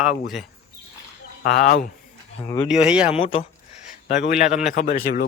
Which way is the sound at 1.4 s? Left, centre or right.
Left.